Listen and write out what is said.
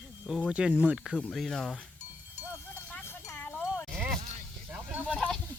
โอ้ เจ้นมืดครึ้มอีหลีหรอ ก็คือน้ำหนักมัน 5 โล